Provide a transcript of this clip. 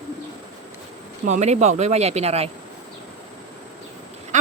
หมอไม่ได้บอกด้วยว่ายายเป็นอะไร